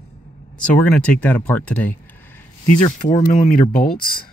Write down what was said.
So we're going to take that apart today. These are 4mm bolts.